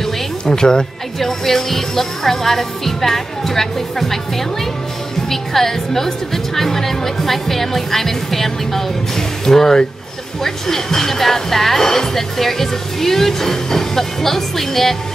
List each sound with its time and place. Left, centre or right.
0.5 s speech: left
1.2 s speech: centre